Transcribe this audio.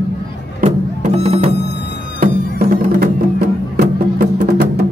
(no speech)